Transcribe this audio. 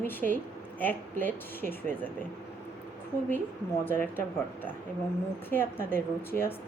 নিমিষেই এক প্লেট শেষ হয়ে যাবে। খুবই মজার একটা ভর্তা এবং মুখে আপনাদের রুচি আসতে।